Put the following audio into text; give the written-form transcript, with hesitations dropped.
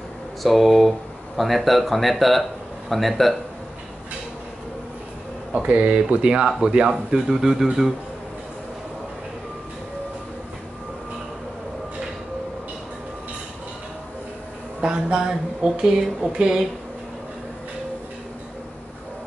So connected, connected, connected. Okay, putting up, putting up, do do do do do. Done, done. Okay, okay.